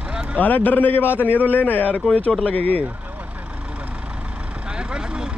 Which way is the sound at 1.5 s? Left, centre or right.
Left.